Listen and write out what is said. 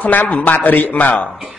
ថ្នាំបំបត្តិរាកមក។